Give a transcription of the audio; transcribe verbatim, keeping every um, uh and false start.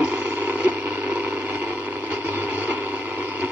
(no speech)